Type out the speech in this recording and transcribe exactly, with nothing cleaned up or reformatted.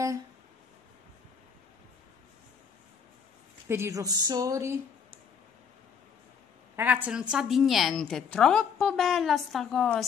Per i rossori. Ragazze, non sa di niente, troppo bella sta cosa.